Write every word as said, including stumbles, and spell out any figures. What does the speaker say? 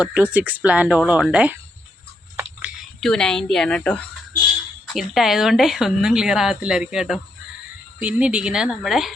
To six പ്ലാന്റോളം ഉണ്ട്. To ninety ആണ് കേട്ടോ. ഇരുട്ടായതുകൊണ്ട് ഒന്നും ക്ലിയർ ആകത്തില്ലായിരിക്കും കേട്ടോ. പിന്നെ ഇരിക്കുന്നത് നമ്മുടെ.